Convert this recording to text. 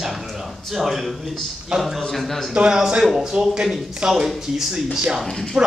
强了啦，最好有人会一般高中。对啊，所以我说跟你稍微提示一下嘛，不然。